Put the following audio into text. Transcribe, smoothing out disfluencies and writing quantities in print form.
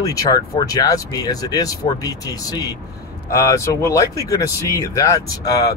Chart for Jasmy as it is for BTC. So we're likely going to see that.